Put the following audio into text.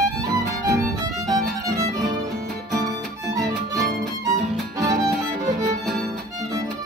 (no speech)